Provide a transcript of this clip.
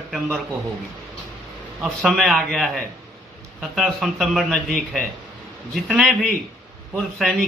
सितंबर को होगी। अब समय आ गया है, 17 सितंबर नज़दीक है। जितने भी पूर्व सैनिक।